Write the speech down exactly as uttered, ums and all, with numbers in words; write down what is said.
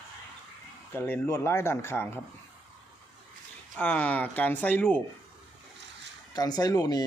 ก็เล่นลวดลายด้านข้างครับ อ่า การใส่ลูก การใส่ลูกนี่